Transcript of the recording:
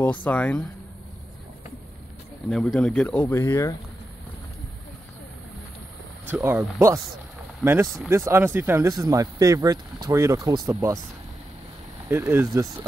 Sign. And then we're gonna get over here to our bus. Man, this honestly, fam, this is my favorite Toyota Coaster bus. It is just